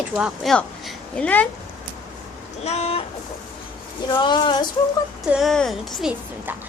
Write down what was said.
좋아하고요. 얘는 이런 솔 같은 풀이 있습니다.